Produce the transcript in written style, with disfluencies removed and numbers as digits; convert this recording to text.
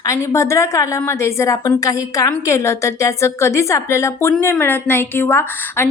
आणि भद्रा कालामध्ये जर आपण काही काम केलं तर त्याचं कधीच आपल्याला पुण्य मिळत नाही किंवा.